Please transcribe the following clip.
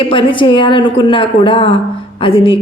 పని చేయాలనుకున్నా కూడా అది నీ.